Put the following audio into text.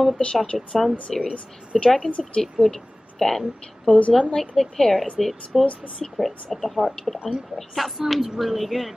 Of the Shattered Sands series, The Dragons of Deepwood Fen follows an unlikely pair as they expose the secrets at the heart of Ancrus. That sounds really good.